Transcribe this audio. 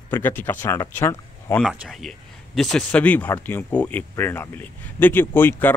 प्रकृति का संरक्षण होना चाहिए, जिससे सभी भारतीयों को एक प्रेरणा मिले। देखिए, कोई कर।